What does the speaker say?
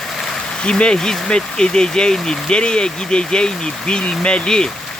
Kime hizmet edeceğini, nereye gideceğini bilmeli.